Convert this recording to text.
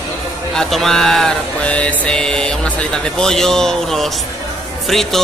A tomar pues unas alitas de pollo, unos fritos.